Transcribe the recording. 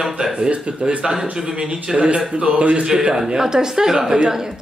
Też. To jest pytanie, czy wymienicie tak jak to jest pytanie. A to jest też pytanie.